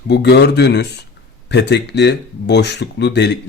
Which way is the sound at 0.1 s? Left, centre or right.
Left.